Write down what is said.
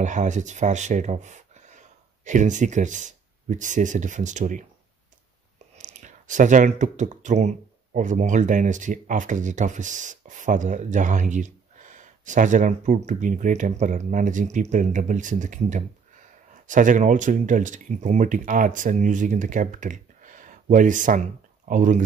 Has its fair share of hidden secrets, which says a different story. Shah Jahan took the throne of the Mughal dynasty after the death of his father Jahangir. Shah Jahan proved to be a great emperor, managing people and rebels in the kingdom. Shah Jahan also indulged in promoting arts and music in the capital, while his son Aurangzeb